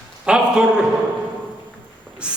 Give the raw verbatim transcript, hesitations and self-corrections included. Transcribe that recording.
Автор.